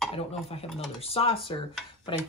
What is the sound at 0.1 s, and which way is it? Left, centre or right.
Speech, centre.